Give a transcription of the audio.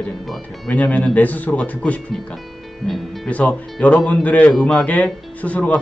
되는 것 같아요. 왜냐면은 내 스스로가 듣고 싶으니까. 네. 그래서 여러분들의 음악에 스스로가